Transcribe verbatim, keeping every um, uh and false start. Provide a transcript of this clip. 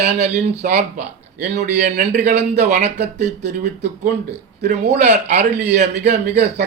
சேனலின் சார்பாக என்னுடைய நன்றி கலந்த வணக்கத்தை தெரிவித்துக் கொண்டு திருமூலர் அருளிய மிக மிக.